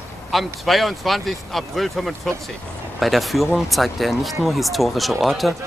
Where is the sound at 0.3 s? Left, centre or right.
Centre.